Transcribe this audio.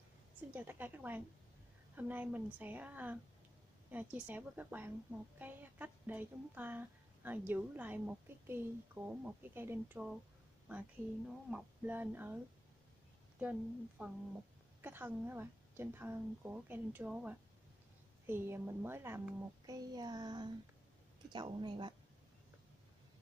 Xin chào tất cả các bạn. Hôm nay mình sẽ chia sẻ với các bạn một cái cách để chúng ta giữ lại một cái ki của một cái cây dendro mà khi nó mọc lên ở trên phần một cái thân đó bạn, trên thân của cây dendro bạn. Thì mình mới làm một cái chậu này bạn.